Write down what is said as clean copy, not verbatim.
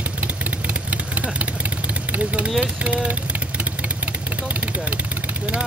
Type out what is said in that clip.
Het is nog niet eens vakantietijd.